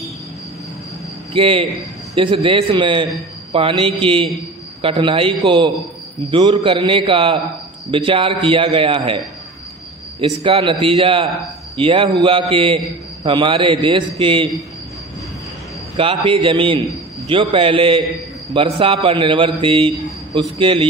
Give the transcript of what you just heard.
कि इस देश में पानी की कठिनाई को दूर करने का विचार किया गया है। इसका नतीजा यह हुआ कि हमारे देश की काफ़ी ज़मीन जो पहले वर्षा पर निर्भर थी, उसके लिए।